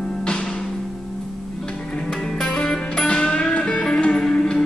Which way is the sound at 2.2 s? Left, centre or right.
Centre.